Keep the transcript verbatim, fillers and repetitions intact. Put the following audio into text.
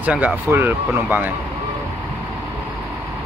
Aja nggak full penumpangnya.